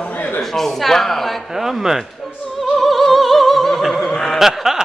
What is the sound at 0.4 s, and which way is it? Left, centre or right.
A man's voice, centre.